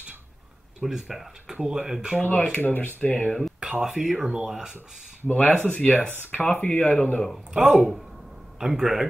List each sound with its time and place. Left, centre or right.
0.7 s speech: centre
2.5 s speech: left
3.0 s speech: left
3.8 s speech: centre
5.2 s speech: left
5.7 s speech: centre
7.5 s speech: right
8.5 s speech: centre